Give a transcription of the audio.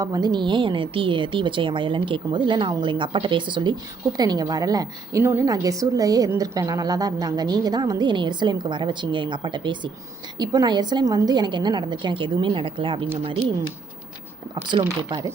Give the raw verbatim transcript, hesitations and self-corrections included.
வந்து நீ ஏன் என்னை தீ தீ வச்ச என் வயலன்னு கேட்கும்போது, இல்லை நான் உங்களை எங்கள் அப்பாட்ட பேச சொல்லி கூப்பிட்டேன், நீங்கள் வரலை. இன்னொன்று நான் கெசூர்லேயே இருந்திருப்பேன், நான் நல்லா தான் இருந்தாங்க, நீங்கள் தான் வந்து என்னை எருசலேமுக்கு வர வச்சிங்க எங்கள் அப்பாட்ட பேசி. இப்போ நான் எருசலேம் வந்து எனக்கு என்ன நடந்திருக்கு, எனக்கு எதுவுமே நடக்கலை அப்படிங்கிற மாதிரி அப்சலோம் கேட்பார்.